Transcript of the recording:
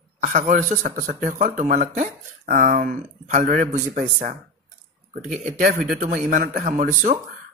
আশা কৰিছোঁ ছাত্ৰ ছাত্ৰীসকল, তোমালোকে ভালদৰে বুজি পাইছা। গতিকে এতিয়া ভিডিঅ'টো মই ইমানতে সামৰিছোঁ।